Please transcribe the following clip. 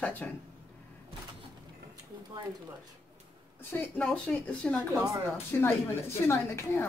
Touching. You playing too much. She not close enough. She not in the camera.